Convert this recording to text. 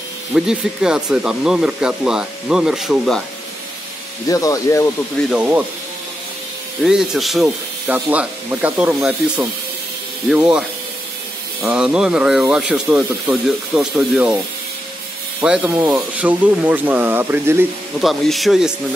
Модификация, там номер котла, номер шилда. Где-то я его тут видел. Вот. Видите, шилд котла, на котором написан его номер и вообще что это, кто что делал. Поэтому шилду можно определить. Ну там еще есть номера.